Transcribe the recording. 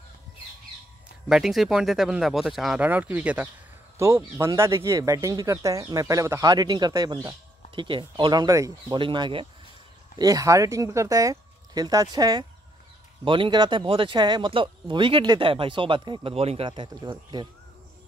Batting से भी point देता है बंदा, बहुत अच्छा। हाँ, रन आउट की भी किया था। तो बंदा देखिए बैटिंग भी करता है, मैं पहले बता, हार्ड हिटिंग करता है ये बंदा, ठीक है, ऑलराउंडर है ये, बॉलिंग में आ गया। ये हार्ड हिटिंग भी करता है, खेलता अच्छा है, बॉलिंग कराता है बहुत अच्छा है, मतलब विकेट लेता है भाई, 100 बात का एक बात, बॉलिंग कराता है तो प्लेयर।